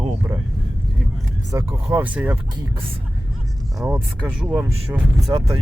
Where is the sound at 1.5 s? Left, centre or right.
Centre.